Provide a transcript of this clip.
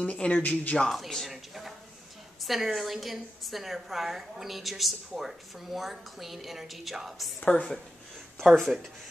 Energy jobs. Clean energy, okay. Senator Lincoln, Senator Pryor, we need your support for more clean energy jobs. Perfect. Perfect.